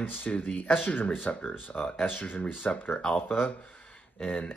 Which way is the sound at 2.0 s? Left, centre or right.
Left.